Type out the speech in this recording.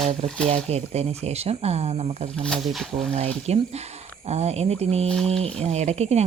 വൃത്തിയാക്കി എടുത്തതിന് ശേഷം നമുക്കത് നമ്മൾ വീട്ടിൽ പോകുന്നതായിരിക്കും. എന്നിട്ടിനി ഇടയ്ക്കൊക്കെ.